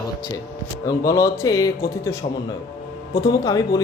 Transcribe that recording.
হচ্ছে এবং বলা হচ্ছে এ কথিত সমন্বয়ক। প্রথমত আমি বলি।